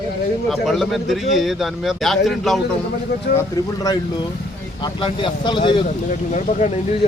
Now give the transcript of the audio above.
ఆ బళ్ళ మీద తిరిగి దాని మీద యాక్సిడెంట్లు అవటం, ఆ త్రిబుల్ రైడ్లు అట్లాంటివి అస్సలు చేయొద్దు. నడపకండి.